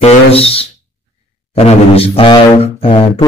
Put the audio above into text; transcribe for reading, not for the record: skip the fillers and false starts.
S, another is R, two.